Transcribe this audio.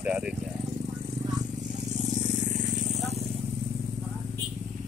Darinnya.